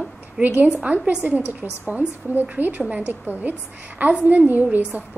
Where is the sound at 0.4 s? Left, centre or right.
Right.